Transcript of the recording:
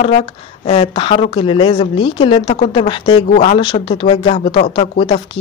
التحرك اللي لازم ليك اللي انت كنت محتاجه علشان تتوجه بطاقتك وتفكيرك.